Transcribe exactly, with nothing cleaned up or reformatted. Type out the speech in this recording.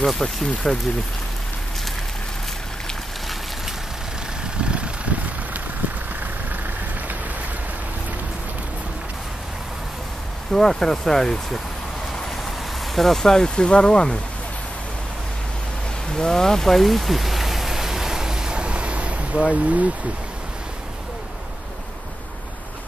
Почти не ходили. Два красавицы. Красавицы вороны. Да, боитесь? Боитесь.